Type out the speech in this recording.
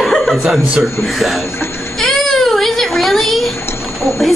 It's uncircumcised. Ew, is it really? His